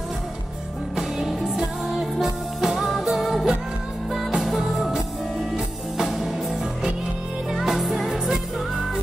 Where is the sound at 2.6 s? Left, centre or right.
Centre.